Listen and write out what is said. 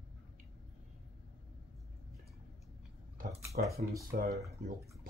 닭가슴살 6.